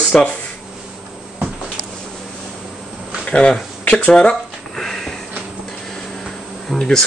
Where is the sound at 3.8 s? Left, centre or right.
Left.